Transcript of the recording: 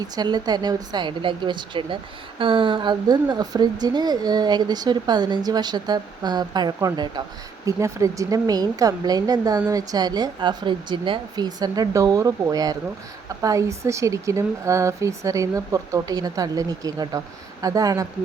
കിച്ചണിൽ തന്നെ ഒരു സൈഡിലാക്കി വെച്ചിട്ടുണ്ട്. അത് ഫ്രിഡ്ജിന് ഏകദേശം ഒരു 15 വർഷത്തെ പഴക്കമുണ്ട് കേട്ടോ. പിന്നെ ഫ്രിഡ്ജിന്റെ മെയിൻ കംപ്ലൈൻറ്റ് എന്താണെന്ന് വെച്ചാൽ ആ ഫ്രിഡ്ജിന്റെ ഫ്രീസറിന്റെ ഡോറ് പോയായിരുന്നു. അപ്പോൾ ഐസ് ശരിക്കും ഫ്രീസറിൽ നിന്ന് പുറത്തോട്ട് ഇങ്ങനെ തള്ളി നിൽക്കും കേട്ടോ. അതാണ്.